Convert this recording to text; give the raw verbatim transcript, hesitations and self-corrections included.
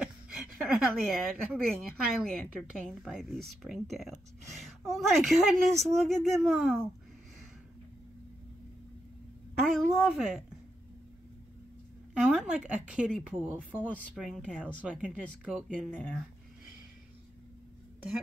Around the edge. I'm being highly entertained by these springtails. Oh my goodness, look at them all. I love it. I want like a kiddie pool full of springtails so I can just go in there. That